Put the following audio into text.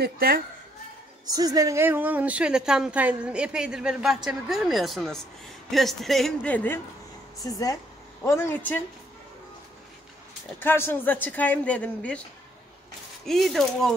Sizlerin evin önünü şöyle tanıtayım dedim. Epeydir beri bahçemi görmüyorsunuz. Göstereyim dedim size. Onun için karşınıza çıkayım dedim bir. İyi de oldu.